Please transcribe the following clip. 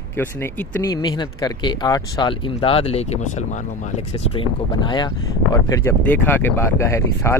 कि उसने इतनी मेहनत करके 8 साल इमदाद लेके मुसलमान ममालिक से इस ट्रेन को बनाया और फिर जब देखा कि बारगाह रिसालत।